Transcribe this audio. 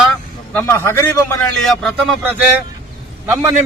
ನಮ್ಮ ಹಗರಿಬೊಮ್ಮನಹಳ್ಳಿಯ ಪ್ರಥಮ ಪ್ರಜೆ, ನಮ್ಮ.